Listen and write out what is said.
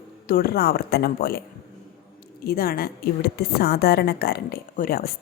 തുടരാവർത്തനം പോലെ. ഇതാണ് ഇവിടുത്തെ സാധാരണക്കാരന്റെ ഒരവസ്ഥ.